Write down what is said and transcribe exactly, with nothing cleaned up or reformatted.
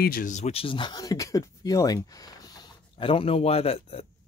Pages, which is not a good feeling. I don't know why that, that